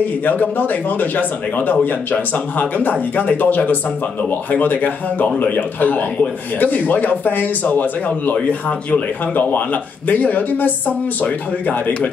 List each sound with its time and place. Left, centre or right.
0.2 s speech: left